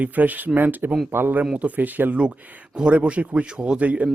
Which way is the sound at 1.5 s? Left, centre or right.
Right.